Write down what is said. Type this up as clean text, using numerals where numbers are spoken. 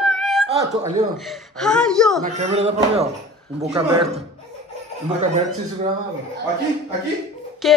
Ah, tô ali, ó. Ali, ó. Na câmera dá pra ver, ó. Um boca aberta. Um boca aberta sem segurar nada. Aqui, aqui. Que?